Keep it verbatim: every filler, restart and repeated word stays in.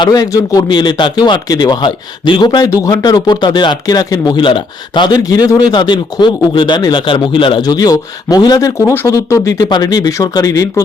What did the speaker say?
আরও একজন কর্মী এলে তাকেও আটকে দেওয়া হয়। দীর্ঘ প্রায় দু ঘন্টার ওপর তাদের আটকে রাখেন মহিলারা। তাদের ঘিরে ধরে তাদের ক্ষোভ উগরে দেন এলাকার মহিলারা। যদিও মহিলাদের কোনো সদুত্তর দিতে পারেনি বেসরকারি ঋণ।